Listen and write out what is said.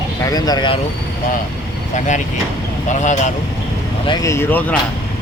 నరేందర్ గారు మా సంఘానికి సలహాదారు. అలాగే ఈ రోజున